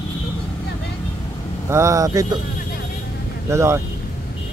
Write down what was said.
À, cây tự. Được rồi.